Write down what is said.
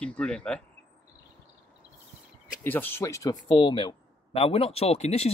Brilliantly is I've switched to a 4mm. Now we're not talking, this is